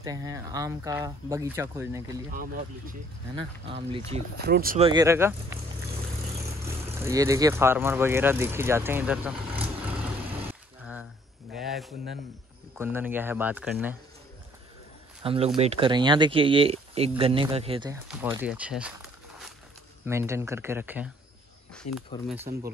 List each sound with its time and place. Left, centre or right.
0.0 s speech: centre
4.4 s speech: right; by 5.6 s centre
7.0 s speech: centre
10.5 s a sound: centre
12.7 s speech: centre
15.2 s speech: centre
21.8 s speech: left